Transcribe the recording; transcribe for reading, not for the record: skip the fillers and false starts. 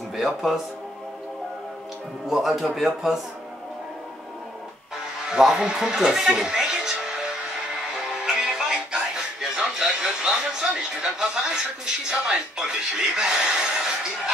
Ein Wehrpass, ein uralter Wehrpass. Warum kommt das so? Der Sonntag wird warm und sonnig mit ein paar vereinzelten Schießereien. Und ich lebe.